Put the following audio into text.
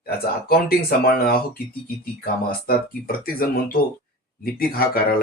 त्याचं अकाउंटिंग सांभाळणं. अहो, किती किती कामं असतात की प्रत्येक जण म्हणतो लिपिक हा करायला.